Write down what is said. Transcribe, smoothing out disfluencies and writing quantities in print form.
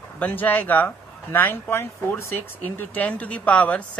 बन जाएगा 9.46 into 10 to the power.